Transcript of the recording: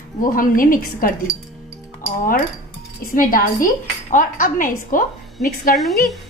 वो हमने मिक्स कर दी और इसमें डाल दी। और अब मैं इसको मिक्स कर लूँगी।